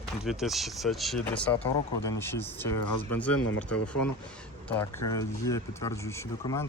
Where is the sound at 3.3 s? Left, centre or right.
Left.